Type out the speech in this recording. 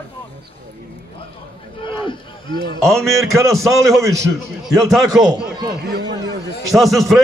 Almir Karasalihović, jel tako? Šta se sprema?